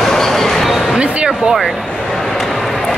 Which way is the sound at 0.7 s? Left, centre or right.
Centre.